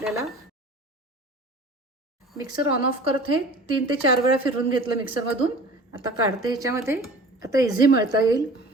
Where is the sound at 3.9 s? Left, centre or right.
Centre.